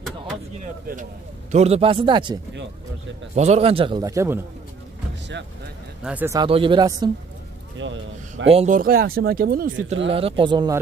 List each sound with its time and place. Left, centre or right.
0.7 s a man's voice: right
3.3 s a man's voice: right; by 4.4 s centre
6.0 s speech: centre
7.8 s speech: right
8.5 s speech: right
10.1 s a man's voice: right